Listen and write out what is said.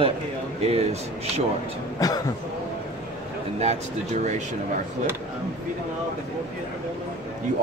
Is short, and that's the duration of our clip. You